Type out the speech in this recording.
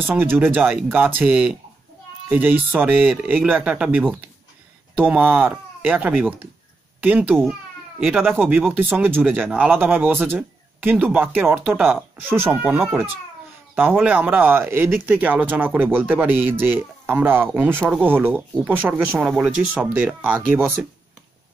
সঙ্গে জুড়ে যায়, গাছে, এই যে ঈশ্বরের, এগুলো একটা একটা বিভক্তি, তোমার, এ একটা বিভক্তি। কিন্তু এটা দেখো বিভক্তির সঙ্গে জুড়ে যায় না, আলাদাভাবে বসেছে, কিন্তু বাক্যের অর্থটা সুসম্পন্ন করেছে। তাহলে আমরা এই দিক থেকে আলোচনা করে বলতে পারি যে আমরা অনুসর্গ হলো উপসর্গের সময় বলেছি শব্দের আগে বসে।